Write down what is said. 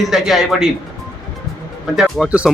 त्याचे आई वडील पण त्या.